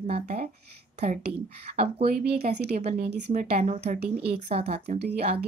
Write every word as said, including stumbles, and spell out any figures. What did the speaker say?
कितना आता है? थर्टीन। अब कोई भी एक ऐसी टेबल नहीं है जिसमें टेन और थर्टीन एक साथ आते हो, तो ये आगे।